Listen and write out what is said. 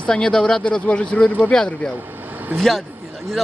Nie dał rady rozłożyć rury, bo wiatr wiał. Wiatr nie dał.